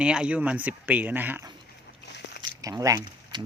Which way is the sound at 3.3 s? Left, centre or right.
Right.